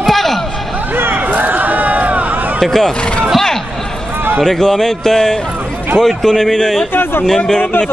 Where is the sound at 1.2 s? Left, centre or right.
Right.